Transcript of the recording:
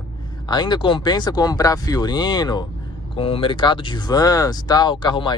Ainda compensa comprar Fiorino com o mercado de vans, tal, carro